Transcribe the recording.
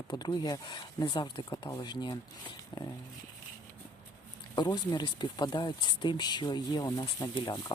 По-друге, не завжди каталожні розміри співпадають з тим, що є у нас на ділянках.